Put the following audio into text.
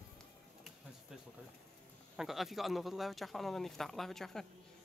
Let's look at it. Hang on, have you got another leather jacket on underneath that leather jacket?